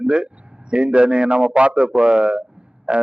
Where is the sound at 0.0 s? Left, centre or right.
Right.